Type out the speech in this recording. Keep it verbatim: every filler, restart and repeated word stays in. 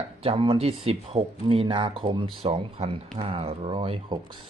จำวันที่ สิบหก มีนาคม สองพันห้าร้อยหก